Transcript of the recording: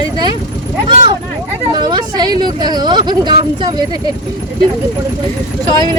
বাড়িতে। মামার সেই লোক দেখো, গামছা বেঁধে সবাই মিলে।